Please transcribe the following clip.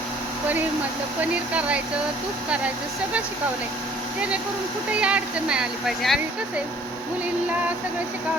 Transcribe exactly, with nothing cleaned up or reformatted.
पनीरमधलं पनीर करायचं, तूप करायचं, सगळं शिकवलंय, जेणेकरून कुठेही अडचण नाही आली पाहिजे. आणि कसं आहे, मुलींना सगळं शिकावं.